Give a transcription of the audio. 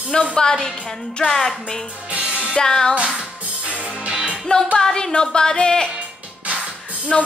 Nobody can drag me down. Nobody, nobody. No.